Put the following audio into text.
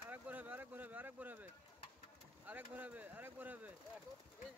আরেকবার হবে, আরেকবার হবে, আরেকবার হবে, আরেকবার হবে, আরেকবার হবে।